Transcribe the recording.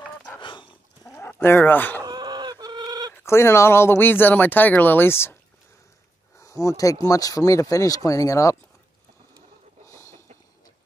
They're cleaning out all the weeds out of my tiger lilies. Won't take much for me to finish cleaning it up.